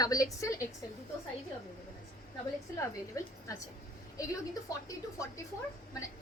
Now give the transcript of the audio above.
Double XL, XL দুটো সাইজই available আছে, double এক্সেলও available আছে। এগুলো কিন্তু 40 টু 44 মানে।